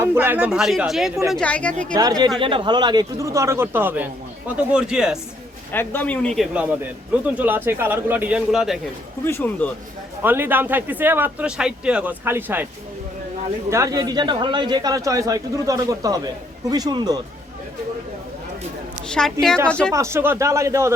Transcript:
সবগুলো একদম ভারী কাজ, এই যে যে কোনো দেখেন। যার জায়গা থেকে নিতে যে ডিজাইনটা ভালো লাগে একটু দ্রুত অর্ডার করতে হবে। কত গর্জিয়াস, একদম ইউনিক। এগুলো আমাদের নতুন চলে আছে, কালারগুলো ডিজাইনগুলো দেখেন খুবই সুন্দর। অনলি দাম থাকতেছে মাত্র 60 টাকা গজ, খালি 60। যার যে ডিজাইনটা ভালো লাগে, যে কালার চয়েস হয়, একটু দ্রুত অর্ডার করতে হবে। খুবই সুন্দর। 60 টাকা গজে। 400 500 গজ যা লাগে দেওয়া।